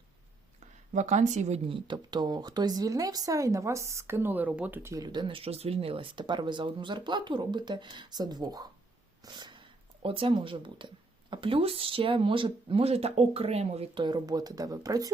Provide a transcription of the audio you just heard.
вакансій в одній. Тобто хтось звільнився і на вас скинули роботу тієї людини, що звільнилась. Тепер ви за одну зарплату робите за двох. Оце може бути. А плюс ще можете окремо від тої роботи, де ви працюєте,